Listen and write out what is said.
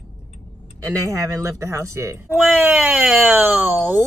And they haven't left the house yet. Well,